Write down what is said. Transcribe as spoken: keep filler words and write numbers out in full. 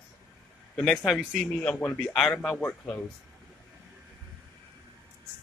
The next time you see me, I'm gonna be out of my work clothes.